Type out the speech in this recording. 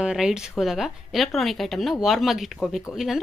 ರೈಡ್ಸ್ಗೆ ಹೋದಾಗ ಎಲೆಕ್ಟ್ರಾನಿಕ್ ಐಟಮ್ನ ವಾರ್ಮಾಗಿ ಇಟ್ಕೋಬೇಕು, ಇಲ್ಲಾಂದರೆ.